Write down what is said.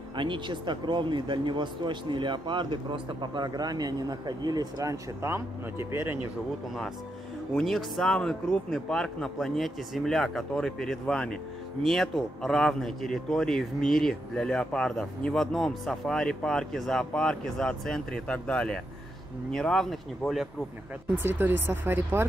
Они чистокровные дальневосточные леопарды, просто по программе они находились раньше там, но теперь они живут у нас. У них самый крупный парк на планете Земля, который перед вами. Нету равной территории в мире для леопардов. Ни в одном сафари-парке, зоопарке, зооцентре и так далее. Ни равных, ни более крупных. На территории сафари-парка.